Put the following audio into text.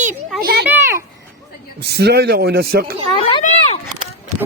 Arda. Sırayla oynasak. Arda.